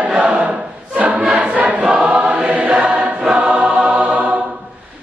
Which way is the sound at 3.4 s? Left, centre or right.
Right.